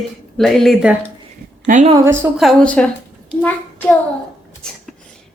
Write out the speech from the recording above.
લઈ લીધા. હેલો, હવે શું ખાવું છે? Nachos.